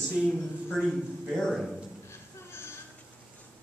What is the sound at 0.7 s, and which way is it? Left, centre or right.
A man's voice, centre.